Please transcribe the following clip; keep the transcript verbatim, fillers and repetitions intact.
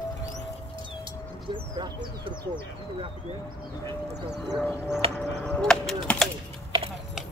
Use it backwards instead of forward. Keep it wrapped again. Look out here. Forward to the left, forward.